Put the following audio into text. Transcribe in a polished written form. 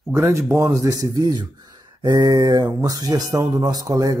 O grande bônus desse vídeo é uma sugestão do nosso colega.